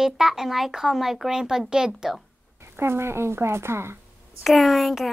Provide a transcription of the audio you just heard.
And I call my grandpa Giddo. Grandma and Grandpa. Grandma and Grandpa.